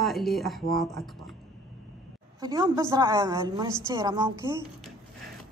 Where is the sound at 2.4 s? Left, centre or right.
Centre.